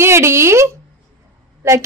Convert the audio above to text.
அடி.